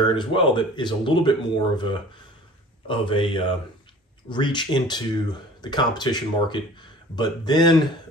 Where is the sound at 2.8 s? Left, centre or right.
Centre.